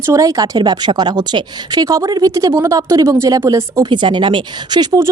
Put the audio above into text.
চোরাই কাঠের ব্যবসা করা হচ্ছে। সেই খবরের ভিত্তিতে বন দপ্তর এবং জেলা পুলিশ অভিযানে নামে। শেষ পর্যন্ত।